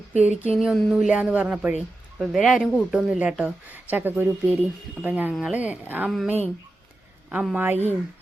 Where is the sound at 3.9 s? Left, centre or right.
Right.